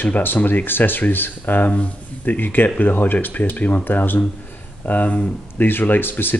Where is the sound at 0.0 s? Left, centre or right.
Left.